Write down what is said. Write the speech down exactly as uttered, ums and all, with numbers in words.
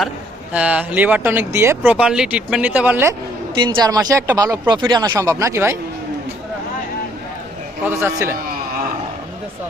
Liver tonic দিয়ে properly treatment নিতে পারলে তিন চার মাসে একটা ভালো প্রফিট আনা সম্ভব, নাকি ভাই? কত চাচ্ছিলেন?